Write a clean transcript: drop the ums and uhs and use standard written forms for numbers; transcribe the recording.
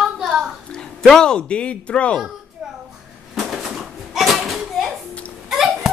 Throw, Deed, throw. Throw. And I do this, and I